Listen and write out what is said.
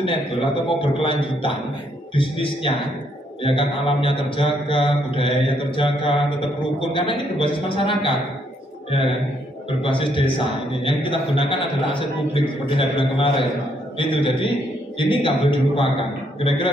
Sustainable atau mau berkelanjutan bisnisnya, ya kan, alamnya terjaga, budayanya terjaga, tetap rukun, karena ini berbasis masyarakat, ya kan, berbasis desa. Ini yang kita gunakan adalah aset publik seperti saya bilang kemarin. Itu jadi ini nggak boleh dilupakan. Kira-kira.